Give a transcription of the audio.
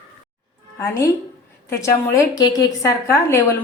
आणि त्याच्यामुळे केक एकसारखा लेवल.